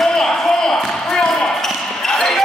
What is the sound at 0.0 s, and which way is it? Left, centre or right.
Basketball bounce, centre.